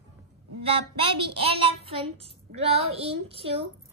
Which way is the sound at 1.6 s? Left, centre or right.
Centre.